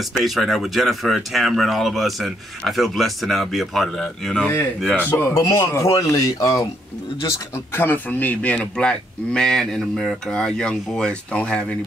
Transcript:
Space right now with Jennifer, Tamron, and all of us, and I feel blessed to now be a part of that, you know? Yeah. Sure, but more importantly, just coming from me, being a black man in America, our young boys don't have any.